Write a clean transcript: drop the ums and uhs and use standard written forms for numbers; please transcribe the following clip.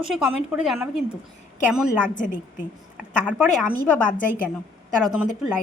অবশ্যই কমেন্ট করে জানাবে কিন্তু কেমন লাগছে দেখতে। আর তারপরে আমি বা বাদ যাই কেন, তারাও তোমাদের একটু লাইট।